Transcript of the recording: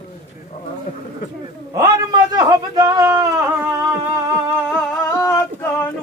ہر مذہب دا۔